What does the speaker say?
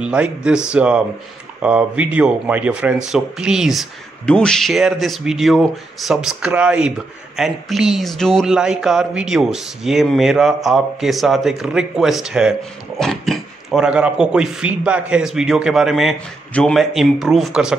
Like this video, my dear friends, so please do share this video, subscribe and please do like our videos. ये मेरा आपके साथ एक request है। और अगर आपको कोई फीडबैक है इस वीडियो के बारे में जो मैं इम्प्रूव कर सकता